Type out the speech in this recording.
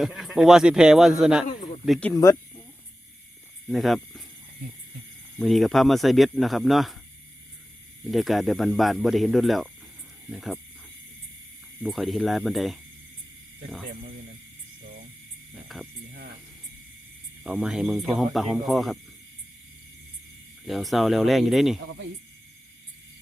บ่ว่าสิแพ้ว่าสิชนะได้กินเบิดนะครับ มื้อนี้ก็พามาใส่เบ็ดนะครับเนาะ บรรยากาศแบบบานๆ บ่ได้เห็นโดนแล้วนะครับ บ่ค่อยได้เห็นหลายปานใด จักแต้มมื้อนั้น สอง นะครับ สี่ ห้า เอามาให้เบิ่งพอหอมปากหอมคอครับ แล้วเช้าแล้วแลงอยู่ได้นี่ เอาเข้าไปอีก